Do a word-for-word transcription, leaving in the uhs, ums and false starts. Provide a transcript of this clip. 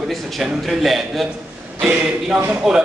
Vedete, si accende un tre L E D e in auto ora.